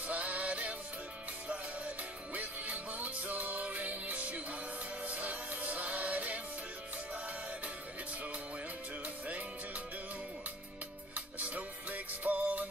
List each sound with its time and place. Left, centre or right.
0.0 s music: right
2.3 s music: right
11.1 s music: right